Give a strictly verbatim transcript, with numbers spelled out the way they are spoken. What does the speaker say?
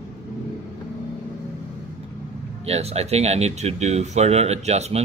Yes, I think I need to do further adjustment.